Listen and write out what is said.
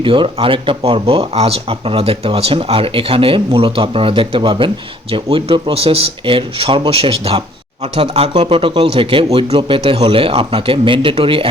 ভিডিওর আরেকটা পর্ব আজ আপনারা দেখতে পাচ্ছেন। আর এখানে মূলত আপনারা দেখতে পাবেন যে উইথড্র প্রসেস এর সর্বশেষ ধাপ, অর্থাৎ আকুয়া প্রোটোকল থেকে উইথড্র পেতে হলে আপনাকে ম্যান্ডেটরি।